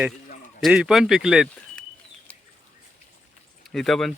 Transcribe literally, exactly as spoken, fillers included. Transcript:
हे पण पिकलेत इथं पण.